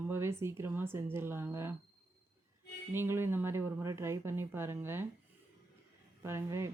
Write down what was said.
ரொம்பவே சீக்கிரமாக செஞ்சிடலாங்க. நீங்களும் இந்த மாதிரி ஒரு முறை ட்ரை பண்ணி பாருங்கள். பாருங்கள்.